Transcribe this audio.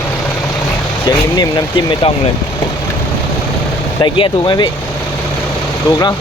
เสียงนิ่มๆน้ำจิ้มไม่ต้องเลย ใส่เกียร์ถูกไหมพี่ ถูกเนาะ